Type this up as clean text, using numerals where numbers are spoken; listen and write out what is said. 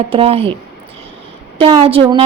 आहे. त्या जेवणात.